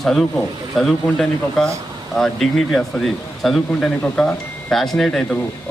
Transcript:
చదువుకో, చదువుకుంటే నీకు ఒక డిగ్నిటీ వస్తుంది, చదువుకుంటే నీకు ఒక ప్యాషనేట్ అవుతావు.